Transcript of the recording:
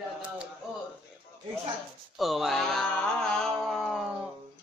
Oh my God.